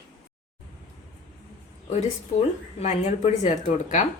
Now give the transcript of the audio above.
1 spoon മഞ്ഞൾപ്പൊടി ചേർത്ത് കൊടുക്കാം.